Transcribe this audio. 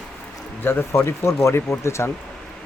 যাদের 44 বডি পড়তে চান।